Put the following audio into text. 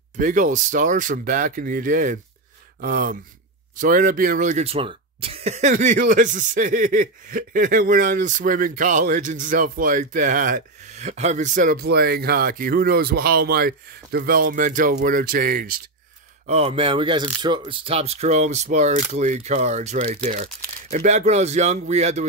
Big old stars from back in the day. So I ended up being a really good swimmer. Needless to say, I went on to swim in college and stuff like that. Instead of playing hockey. Who knows how my developmental would have changed. Oh, man, we got some Topps Chrome sparkly cards right there. And back when I was young, we had the